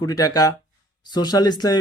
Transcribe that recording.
কোটি টাকা। সোশ্যাল ইসলামী।